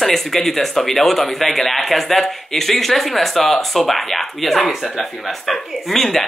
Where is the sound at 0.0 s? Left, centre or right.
Centre.